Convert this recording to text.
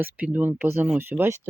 Піду позаносю. Бачите,